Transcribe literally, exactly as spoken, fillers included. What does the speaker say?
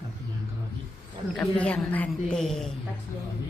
กัปยังกโรมิ กะเพียงพันเต กัปยังกโรมิ